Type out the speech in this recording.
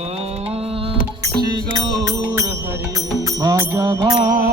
Shri Gour Hari. Bhaja.